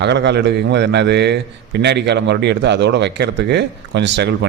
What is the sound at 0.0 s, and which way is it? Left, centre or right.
A man's voice, right.